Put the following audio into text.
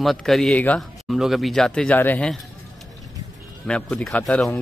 मत करिएगा। हम लोग अभी जाते जा रहे हैं, मैं आपको दिखाता रहूँगा।